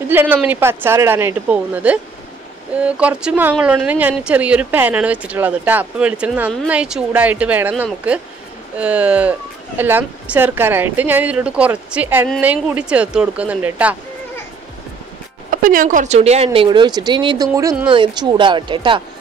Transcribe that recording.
ഇതിലാണ് നമ്മളിപ്പോൾ അച്ചാറിടാനായിട്ട് പോകുന്നത്. കുറച്ച് മാങ്ങ ഉള്ളതുകൊണ്ട് തന്നെ ഞാൻ ചെറിയൊരു പാനാണ് വെച്ചിട്ടുള്ളത് കേട്ടോ. അപ്പോൾ വെളിച്ചെണ്ണ നന്നായി ചൂടായിട്ട് വേണം നമുക്ക് എല്ലാം ചേർക്കാനായിട്ട്. ഞാൻ ഇതിലോട്ട് കുറച്ച് എണ്ണയും കൂടി ചേർത്ത് കൊടുക്കുന്നുണ്ട് കേട്ടോ. അപ്പം ഞാൻ കുറച്ചുകൂടി എണ്ണയും കൂടി ഒഴിച്ചിട്ട് ഇനി ഇതും കൂടി ഒന്ന് ചൂടാവട്ടെ കേട്ടോ.